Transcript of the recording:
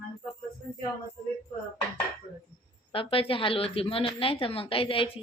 आणि पप्पाच पण जेवणाचं लई पंचायत पडत. पप्पाची हाल होती म्हणून, नाही तर मग काय जायची.